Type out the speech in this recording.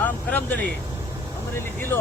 આમ કરમદડી, અમરેલી જિલ્લો.